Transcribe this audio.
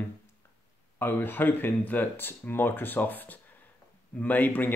I was hoping that Microsoft may bring